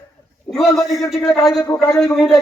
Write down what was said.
दिवसभर इकडे तिकडे काय देखू, काय देखू.